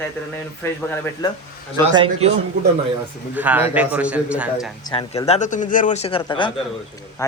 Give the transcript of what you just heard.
काहीतरी नवीन फ्रेश बघायला भेटलं. So thank you. Decoration कुठं नाही असं म्हणजे हा, नाही का असं वेगळं डेकोरेशन छान काय? छान छान केलं. दादा, तुम्ही दरवर्षी करता का? दरवर्षी.